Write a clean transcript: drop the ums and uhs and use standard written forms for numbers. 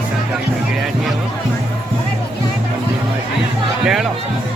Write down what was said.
દર્શન કરી નીકળ્યા છીએ હવે મંદિરમાં છીએ. લેડો.